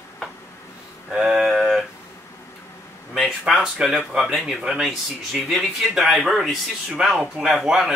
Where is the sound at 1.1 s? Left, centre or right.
Centre.